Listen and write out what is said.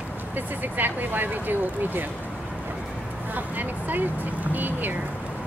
This is exactly why we do what we do. I'm excited to be here.